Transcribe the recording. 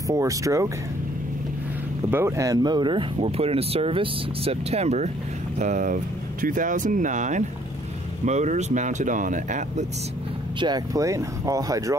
Four-stroke. The boat and motor were put into service September of 2009. Motors mounted on an Atlets jackplate, all hydraulic.